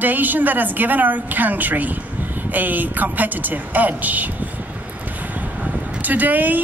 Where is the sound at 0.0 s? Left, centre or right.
Right.